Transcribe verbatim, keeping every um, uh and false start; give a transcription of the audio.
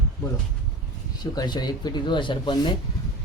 બોલો, શું કરશો? એક પેટી જોવે સરપંચને.